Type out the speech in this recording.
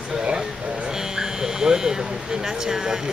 אני יודעת.